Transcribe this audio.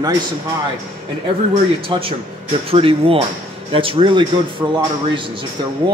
Nice and high, and everywhere you touch them, they're pretty warm. That's really good for a lot of reasons. If they're warm,